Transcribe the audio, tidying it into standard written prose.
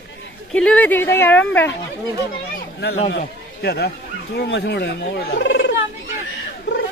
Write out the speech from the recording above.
Khilibole dibi tai aram para.